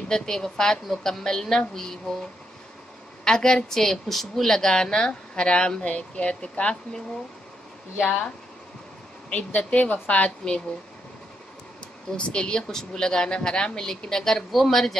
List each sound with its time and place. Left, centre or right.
0.1 s a woman's voice: centre
3.3 s a woman's voice: centre
8.0 s a woman's voice: left
9.3 s a woman's voice: left
12.2 s a woman's voice: centre